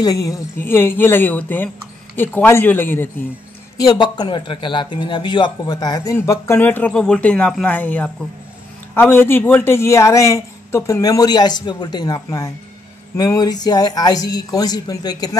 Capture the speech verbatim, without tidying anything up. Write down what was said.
लगी होती है, ये ये लगे होते हैं, ये कॉइल जो लगी रहती है, ये बक कन्वर्टर कहलाते हैं। मैंने अभी जो आपको बताया था, इन बक कन्वर्टर पर वोल्टेज नापना है ये आपको। अब यदि वोल्टेज ये आ रहे हैं तो फिर मेमोरी आईसी पे वोल्टेज नापना है। मेमोरी से आईसी की कौन सी पिन पे कितना।